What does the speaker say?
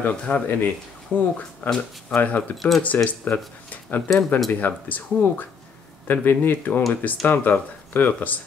Don't have any hook and I have to purchase that. And then when we have this hook, then we need to only the standard Toyota's.